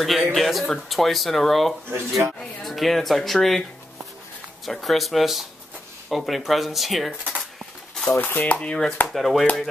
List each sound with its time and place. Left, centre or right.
0.0 s speech: centre
1.9 s speech: right
2.6 s speech: centre
8.1 s a sound: left
8.5 s chopping: centre
9.0 s speech: centre